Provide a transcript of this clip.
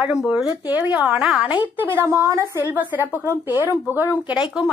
வாழும்பொழுது தேவையான அனைத்து விதமான செல்வ சிறப்புகளும் பேரும் புகழும் கிடைக்கும்.